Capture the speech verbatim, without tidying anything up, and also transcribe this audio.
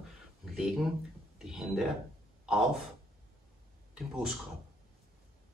Und legen die Hände auf den Brustkorb.